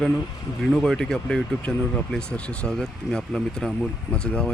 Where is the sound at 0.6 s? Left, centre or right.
Centre.